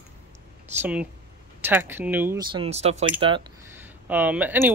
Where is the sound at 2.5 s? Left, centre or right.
Right.